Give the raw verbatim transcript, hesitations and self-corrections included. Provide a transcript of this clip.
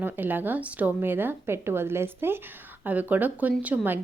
ఇలాగా స్టవ్ మీద పెట్టి వదిలేస్తే అవి కూడా కొంచెం మగ్గి.